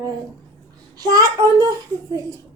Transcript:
Saat 14.00.